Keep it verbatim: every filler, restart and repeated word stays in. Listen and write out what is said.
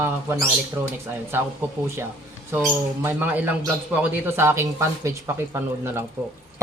Kuwan ng electronics, ayun, sakop ko po siya. So may mga ilang vlogs po ako dito sa aking fan page, pakipanood na lang po.